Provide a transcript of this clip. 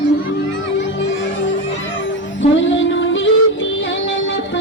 కొలను నీటి అలల.